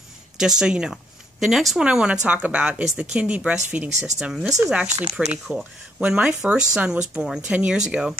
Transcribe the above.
Just so you know. The next one I want to talk about is the Kiinde breastfeeding system. This is actually pretty cool. When my first son was born 10 years ago,